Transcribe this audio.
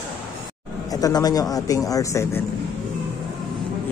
Ito naman yung ating R7.